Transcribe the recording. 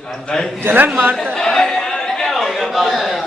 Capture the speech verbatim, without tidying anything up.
जलन मारता है। क्या हो गया?